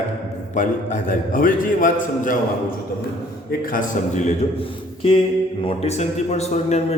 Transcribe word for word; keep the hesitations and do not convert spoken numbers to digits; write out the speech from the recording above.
ભૂપાલી આધારિત. હવે જે વાત સમજાવવા માગું છું તમને એ ખાસ સમજી લેજો કે નોટેશનથી પણ સ્વર જ્ઞાન.